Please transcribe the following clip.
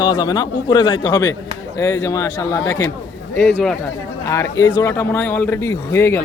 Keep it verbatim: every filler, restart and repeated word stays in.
যাওয়া যাবে না, উপরে যাইতে হবে। এই যে মাশাআল্লাহ দেখেন এই জোড়াটা, আর এই জোড়াটা মনে হয় অলরেডি হয়ে গেল।